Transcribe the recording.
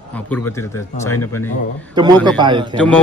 पूर्वतिर त छैन पनि। त्यो मौका पाएको। त्यो।